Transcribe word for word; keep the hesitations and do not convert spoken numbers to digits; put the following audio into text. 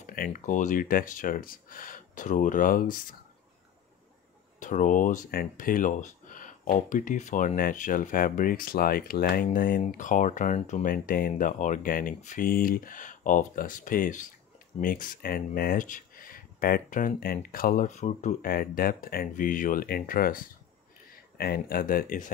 And cozy textures through rugs, throws, and pillows. Opt for natural fabrics like linen, cotton to maintain the organic feel of the space. Mix and match pattern and colorful to add depth and visual interest. And other